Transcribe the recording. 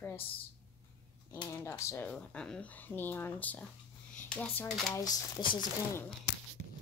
Chris, and also Neon. So yeah, sorry guys, this is a game.